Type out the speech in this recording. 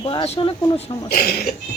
বয়স হলে কোনো সমস্যা নেই।